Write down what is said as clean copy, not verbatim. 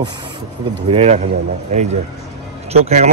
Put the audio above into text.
ধরে রাখা যায় না। এই যে চোখে।